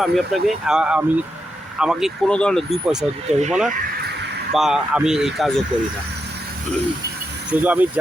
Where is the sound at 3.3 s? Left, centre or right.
Right.